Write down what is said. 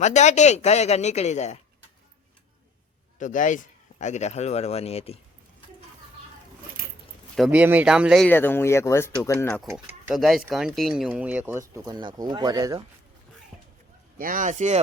મદાટી કઈ કઈ નીકળી જાય. તો ગાઈસ, આગળ હલવાડવાની હતી, તો 2 મિનિટ આમ લઈ લે તો હું એક વસ્તુ કરી નાખું. તો ગાઈસ, કન્ટિન્યુ, હું એક વસ્તુ કરી નાખું. ઉપર રહેજો. ક્યાં છે?